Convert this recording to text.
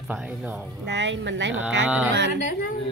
Phải rồi. Đây, mình lấy một cái của mình.